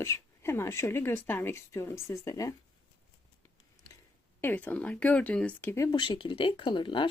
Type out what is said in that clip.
Hemen şöyle göstermek istiyorum sizlere. Evet hanımlar, gördüğünüz gibi bu şekilde kalırlar.